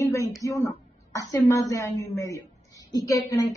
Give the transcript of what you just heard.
2021, hace más de año y medio. ¿Y qué creen?